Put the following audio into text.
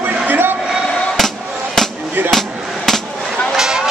Get up and get out.